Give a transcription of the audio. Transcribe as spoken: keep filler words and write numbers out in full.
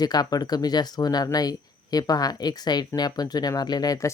कापड कमी जास्त होणार नाही. हे पहा, एक साईडने आपण चुन्या मारलेल्या आहेत.